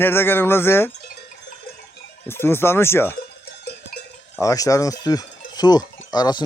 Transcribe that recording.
Nerede geldin lan sen? Üstün ıslanmış ya. Ağaçların üstü su arasında.